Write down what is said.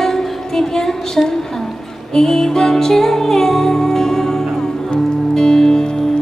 地片身旁，遗忘眷恋。